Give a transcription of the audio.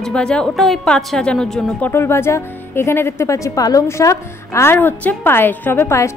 ভাজা, ওটা ওই পাত সাজানোর জন্য, পটল ভাজা, এখানে দেখতে পাচ্ছি পালং শাক, আর হচ্ছে পায়েস। তবে পায়েস।